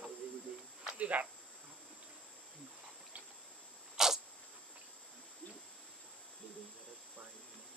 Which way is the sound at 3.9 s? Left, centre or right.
Centre.